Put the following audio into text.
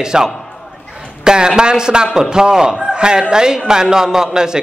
សុខ។ ការបានស្ដាប់ពធ ហេតុអីបាននាំមកនៅសេច